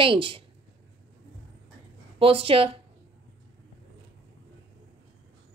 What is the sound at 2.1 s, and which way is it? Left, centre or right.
Speech, right.